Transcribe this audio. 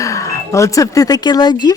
Оце б ти таке надів.